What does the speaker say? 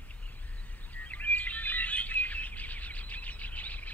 (no speech)